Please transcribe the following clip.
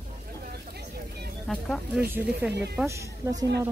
هكا le gilet فيه les poches 30 اورو.